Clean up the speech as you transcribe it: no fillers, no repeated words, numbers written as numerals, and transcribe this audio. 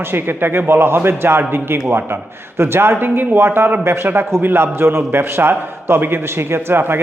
সেক্ষেত্রে বলা হবে jar drinking water. তো jar drinking water ব্যবসাটা খুবই লাভজনক ব্যবসা, তবে কিন্তু সেক্ষেত্রে আপনাকে